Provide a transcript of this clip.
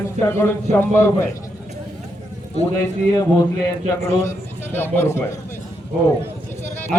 यांच्याकडून 100 रुपये. उदयसिंह भोसले यांच्याकडून 100 रुपये. हो.